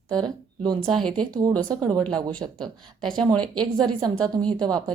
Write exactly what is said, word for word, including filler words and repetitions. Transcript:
तर लोणचं आहे ते थोडंसं कडवट लागू शकतं. त्याच्यामुळे एक जरी चमचा तुम्ही इथं वापर.